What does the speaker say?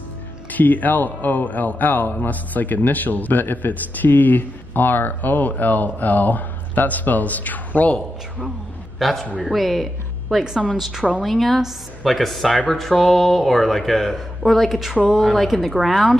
T-L-O-L-L, unless it's like initials. But if it's T-R-O-L-L, that spells troll. Troll. That's weird. Wait, like someone's trolling us? Like a cyber troll or like a... Or like a troll like in the ground?